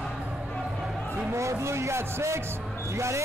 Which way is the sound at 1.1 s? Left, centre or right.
Right.